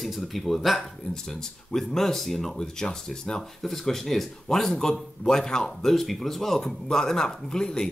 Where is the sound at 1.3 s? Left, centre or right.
Centre.